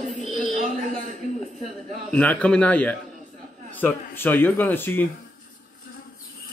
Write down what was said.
All they gotta do is tell the dog. Not coming out yet. So you're gonna see.